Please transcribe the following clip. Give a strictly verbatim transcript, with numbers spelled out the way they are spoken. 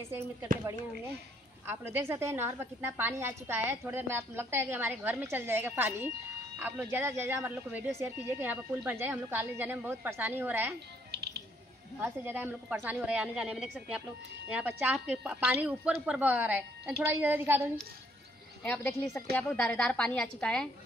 ऐसे उम्मीद करते बढ़िया होंगे। आप लोग देख सकते हैं नहर पर कितना पानी आ चुका है। थोड़ी देर में आप लगता है कि हमारे घर में चल जाएगा पानी। आप लोग ज़्यादा से ज़्यादा हमारे लोग को वीडियो शेयर कीजिए कि यहाँ पर पुल बन जाए। हम लोग को आने जाने में बहुत परेशानी हो रहा है, हद से ज़्यादा हम लोग को परेशानी हो रहा है आने जाने में। देख सकते हैं आप लोग यहाँ पर चाप के पानी ऊपर ऊपर बह रहा है। थोड़ा इधर दिखा दो, यहाँ पर देख ले सकते हैं आप लोग धारेदार पानी आ चुका है।